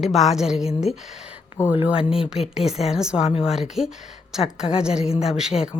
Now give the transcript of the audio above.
బాగా జరిగింది. పూలు అన్నీ పెట్టేశాను స్వామివారికి. చక్కగా జరిగింది అభిషేకం.